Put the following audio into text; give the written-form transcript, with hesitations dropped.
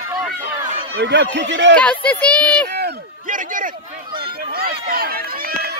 There you go. Kick it in. Go, Sissy! Get it, get it.